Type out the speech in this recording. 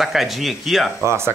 Sacadinha aqui, ó. Ó,